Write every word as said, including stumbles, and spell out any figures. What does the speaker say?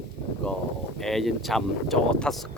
ก็แอร์เย็นฉ่ำจอ touch.